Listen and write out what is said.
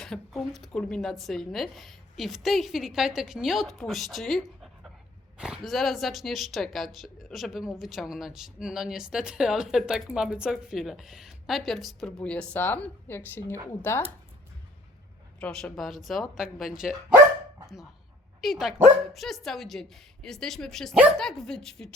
Punkt kulminacyjny. I w tej chwili Kajtek nie odpuści. Zaraz zacznie szczekać, żeby mu wyciągnąć. No niestety, ale tak mamy co chwilę. Najpierw spróbuję sam, jak się nie uda. Proszę bardzo, tak będzie. No. I tak mamy przez cały dzień. Jesteśmy wszyscy tak wyćwiczeni.